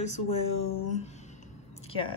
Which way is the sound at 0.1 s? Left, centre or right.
Left.